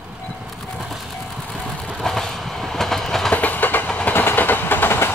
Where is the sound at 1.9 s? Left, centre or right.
Centre.